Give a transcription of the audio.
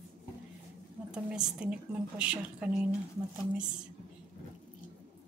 Matamis. Tinikman ko siya kanina. Matamis.